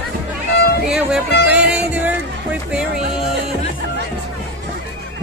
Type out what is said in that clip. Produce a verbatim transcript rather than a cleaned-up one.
Here, we're preparing, we're preparing.